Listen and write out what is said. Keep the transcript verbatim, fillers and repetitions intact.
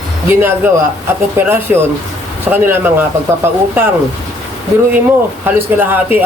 Ginagawa at operasyon sa kanilang mga pagpapautang. Biruin mo, halos kalahati.